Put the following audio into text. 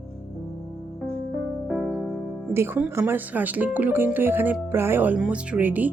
দেখুন, আমার শাসলিকগুলো কিন্তু এখানে প্রায় অলমোস্ট রেডি।